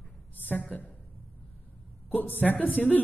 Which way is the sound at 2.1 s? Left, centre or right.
Left.